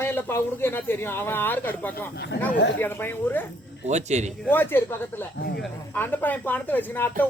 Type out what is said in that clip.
இல்லப்பா, உனக்கு என்ன தெரியும்? அவன் ஆறுக்காடு பக்கம். என்ன ஊரு குட்டி அந்த பையன் ஊரு? ஓச்சேரி. ஓச்சேரி பக்கத்துல. அந்த பையன் பணத்தை வச்சுக்கினா அத்தை.